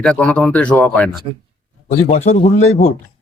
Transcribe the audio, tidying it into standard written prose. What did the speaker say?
এটা গণতন্ত্রের শোভা পায় না। বলছি বছর ঘুরলেই ভোট।